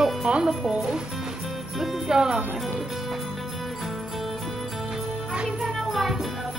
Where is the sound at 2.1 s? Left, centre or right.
Centre.